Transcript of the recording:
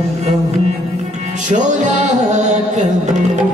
कहूँ शोला कहूँ।